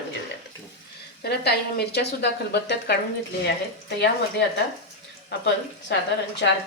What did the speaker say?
घेऊयात. तर आता ह्या मिरच्यासुद्धा खलबत्त्यात काढून घेतलेल्या आहेत. तर यामध्ये आता आपण साधारण 4